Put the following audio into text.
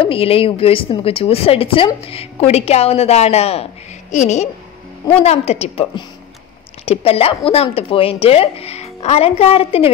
ഇലയും ഉപയോഗിച്ച് നമുക്ക് ജ്യൂസ് അടിച്ചും കുടിക്കാവുന്നതാണ്. ഇനി മൂന്നാമത്തെ ടിപ്പല്ല, മൂന്നാമത്തെ പോയിന്റ്, അലങ്കാരത്തിന്.